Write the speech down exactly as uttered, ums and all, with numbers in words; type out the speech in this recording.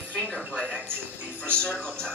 Finger play activity for circle time.